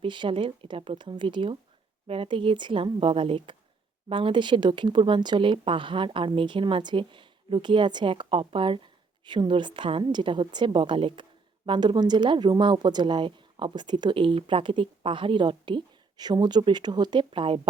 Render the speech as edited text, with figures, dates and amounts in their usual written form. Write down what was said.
সালের এটা প্রথম ভিডিও। বেড়াতে গিয়েছিলাম বগালেক। বাংলাদেশের দক্ষিণ পূর্বাঞ্চলে পাহাড় আর মেঘের মাঝে লুকিয়ে আছে এক অপার সুন্দর স্থান, যেটা হচ্ছে বগালেক। বান্দরবন জেলার রুমা উপজেলায় অবস্থিত এই প্রাকৃতিক পাহাড়ি হ্রদটি সমুদ্রপৃষ্ঠ হতে প্রায়